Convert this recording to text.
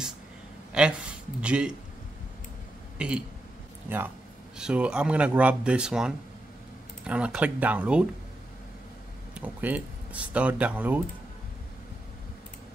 FJA. Yeah, so I'm gonna grab this one. I'm gonna click download. Okay, start download.